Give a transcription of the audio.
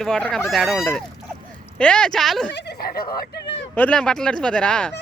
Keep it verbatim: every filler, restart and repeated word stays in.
వాటర్కి అంత తేడా ఉంటుంది. ఏ చాలు, వదిలేం, బట్టలు నడిచిపోతారా.